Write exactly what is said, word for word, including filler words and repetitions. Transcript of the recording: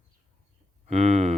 อืม